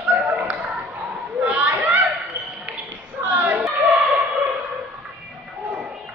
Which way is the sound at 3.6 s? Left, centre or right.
Centre.